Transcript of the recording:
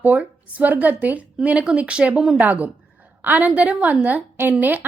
അപ്പോൾ സ്വർഗത്തിൽ നിനക്ക് നിക്ഷേപമുണ്ടാകും. അനന്തരം വന്ന് എന്നെ